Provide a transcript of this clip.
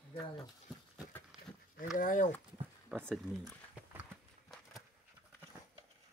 Vem, Garanhão. Passa de mim.